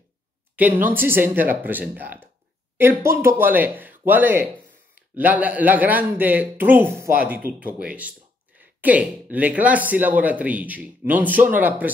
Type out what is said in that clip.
che non si sente rappresentata. E il punto qual è? Qual è la grande truffa di tutto questo? Che le classi lavoratrici non sono rappresentate.